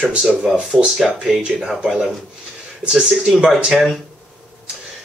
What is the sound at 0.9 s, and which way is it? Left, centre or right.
Speech, centre.